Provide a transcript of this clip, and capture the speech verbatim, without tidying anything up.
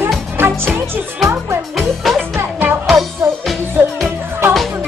I changed his world when we first met. Now oh so easily over.